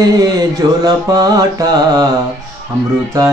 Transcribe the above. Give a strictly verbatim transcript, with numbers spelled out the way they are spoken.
జోలపాట అమృత.